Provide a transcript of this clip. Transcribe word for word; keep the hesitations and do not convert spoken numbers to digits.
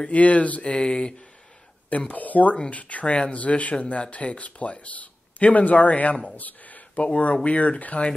There is a important transition that takes place. Humans are animals, but we're a weird kind